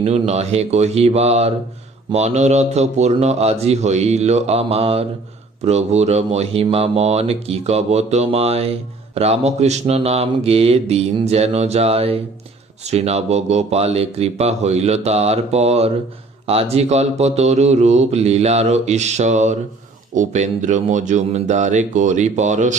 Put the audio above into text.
নহে কহিবার, মনোরথ পূর্ণ আজি হইল আমার। প্রভুর মহিমা মন কি কব তোমায়, রামকৃষ্ণ নাম গেয়ে দিন যেন যায়। শ্রীনবগোপালে কৃপা হইল তারপর, আজি কল্পতরু রূপ লীলার ঈশ্বর। উপেন্দ্র মজুমদারে করি পরশ।